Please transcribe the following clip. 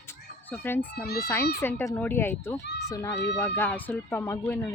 So friends, ನಮ್ಮದು science centre ನೋಡಿ ಆಯಿತು. ಸೊ ನಾವಿವಾಗ ಸ್ವಲ್ಪ ಮಗುವನ್ನು.